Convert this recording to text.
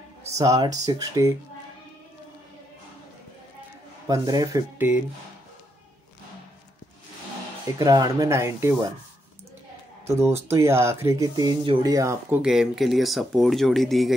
60 60, 15 15, 91 91। तो दोस्तों ये आखिरी की 3 जोड़ी आपको गेम के लिए सपोर्ट जोड़ी दी गई।